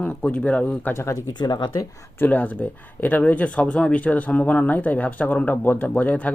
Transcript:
কোচবিহার ওই কাছাকাছি কিছু এলাকাতে চলে আসবে। এটা রয়েছে, সবসময় বৃষ্টিপাতের সম্ভাবনা নাই, তাই ভ্যাবসা গরমটা বজায় থাকবে।